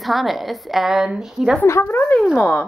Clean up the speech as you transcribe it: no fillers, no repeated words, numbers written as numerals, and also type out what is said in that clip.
Harness and he doesn't have it on anymore.